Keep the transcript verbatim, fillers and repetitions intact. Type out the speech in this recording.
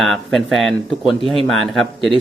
จากแฟนๆทุกคนที่ให้มานะครับจะได้